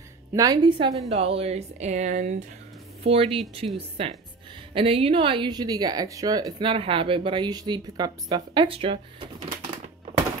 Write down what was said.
$97.42. And then, you know, I usually get extra. It's not a habit, but I usually pick up stuff extra.